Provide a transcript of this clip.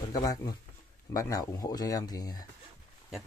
Ơn các bác luôn. Bác nào ủng hộ cho em thì nhắn.